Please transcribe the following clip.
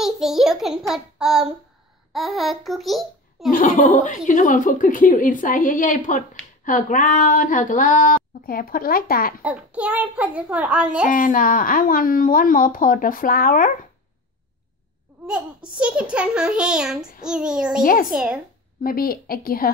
Anything you can put her cookie? No, you don't want to put cookie inside here. Yeah, you put her ground, her glove. Okay, I put like that. Can I put this one on this? And I want one more put the flower. She can turn her hand easily too. Maybe I give her.